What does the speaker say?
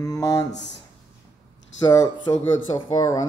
Months. So good so far on